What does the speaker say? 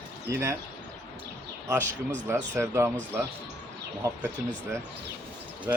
Yine aşkımızla, sevdamızla, muhabbetimizle ve